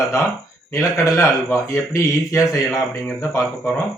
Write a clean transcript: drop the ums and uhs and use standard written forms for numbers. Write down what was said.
தான் நிலக்கடலை அல்வா எப்படி ஈஸியாக செய்யலாம் அப்படிங்கிறத பார்க்க போகிறோம்.